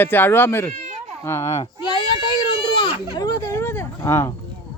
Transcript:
சரி, அழுவாம இரு. ஆ ஆ. நீ ஐயா டைகர் வந்துருவான். 70 70. ஆ.